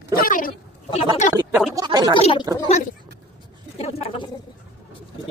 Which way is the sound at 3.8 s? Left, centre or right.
Left.